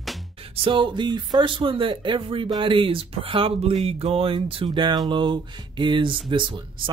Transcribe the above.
So the first one that everybody is probably going to download is this one,